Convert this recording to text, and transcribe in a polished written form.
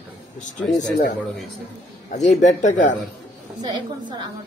History নিয়েছিলা? বড় হয়েছে। আজ এই ব্যাগটা কার? স্যার, এখন স্যার আমার।